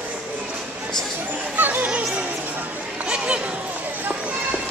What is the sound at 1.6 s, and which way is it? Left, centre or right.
Children playing, right.